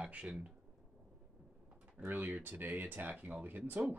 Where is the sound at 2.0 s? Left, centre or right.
Right.